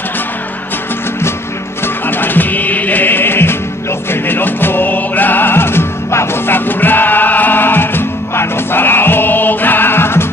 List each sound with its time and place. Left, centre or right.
2.0 s music: left